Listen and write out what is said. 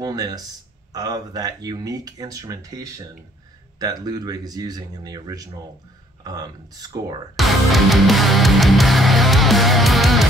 Coolness of that unique instrumentation that Ludwig is using in the original score.